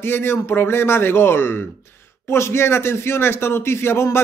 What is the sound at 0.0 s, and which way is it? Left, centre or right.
Speech, left.